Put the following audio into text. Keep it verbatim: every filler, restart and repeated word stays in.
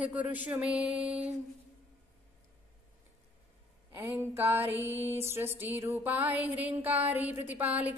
कुरुष्व मे। ऐंकारी सृष्टिरूपाय ह्रींकारी प्रतिपालिका।